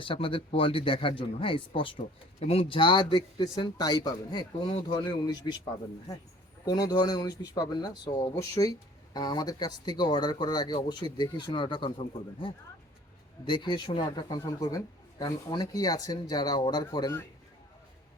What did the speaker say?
আপনাদের কোয়ালিটি দেখার জন্য, হ্যাঁ, স্পষ্ট, এবং যা দেখতেছেন তাই পাবেন। হ্যাঁ, কোনো ধরনের 19-20 পাবেন না। হ্যাঁ, কোনো ধরনের 19-20 পাবেন না। সো অবশ্যই আমাদের কাছ থেকে অর্ডার করার আগে অবশ্যই দেখে শুনে অর্ডারটা কনফার্ম করবেন। হ্যাঁ, দেখে শুনে অর্ডার কনফার্ম করবেন, কারণ অনেকেই আছেন যারা অর্ডার করেন।